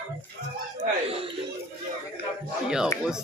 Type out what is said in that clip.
কি অবস্থা।